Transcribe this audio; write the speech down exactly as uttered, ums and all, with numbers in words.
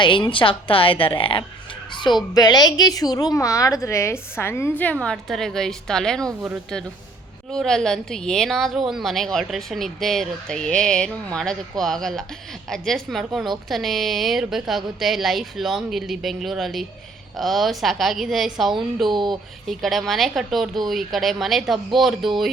ಹೆಂಚಾಗ್ತಾ ಇದ್ದಾರೆ. ಸೊ ಬೆಳಗ್ಗೆ ಶುರು ಮಾಡಿದ್ರೆ ಸಂಜೆ ಮಾಡ್ತಾರೆ ಗೈಸ್, ತಲೆನೋವು ಬರುತ್ತೆ ಅದು. ಬೆಂಗಳೂರಲ್ಲಂತೂ ಏನಾದರೂ ಒಂದು ಮನೆಗೆ ಆಲ್ಟ್ರೇಷನ್ ಇದ್ದೇ ಇರುತ್ತೆ, ಏನು ಮಾಡೋದಕ್ಕೂ ಆಗಲ್ಲ. ಅಡ್ಜಸ್ಟ್ ಮಾಡ್ಕೊಂಡು ಹೋಗ್ತಾನೇ ಇರಬೇಕಾಗುತ್ತೆ ಲೈಫ್ ಲಾಂಗ್ ಇಲ್ಲಿ ಬೆಂಗಳೂರಲ್ಲಿ. ಸಾಕಾಗಿದೆ ಸೌಂಡು, ಈ ಕಡೆ ಮನೆ ಕಟ್ಟೋರ್ದು, ಈ ಕಡೆ ಮನೆ ದಬ್ಬೋರ್ದು.